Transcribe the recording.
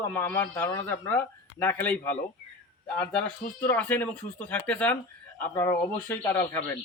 আমার ধারণা যে আপনারা না খেলেই ভালো। আর যারা সুস্থ আছেন এবং সুস্থ থাকতে চান, আপনারা অবশ্যই কাঁঠাল খাবেন।